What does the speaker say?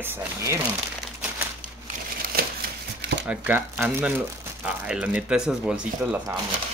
Salieron. Acá andan los... Ay, la neta, esas bolsitas las amo.